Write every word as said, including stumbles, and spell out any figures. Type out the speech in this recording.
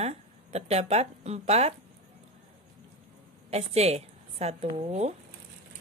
Terdapat empat S C. satu,